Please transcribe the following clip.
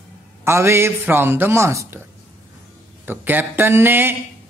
away from the monster. तो captain ने।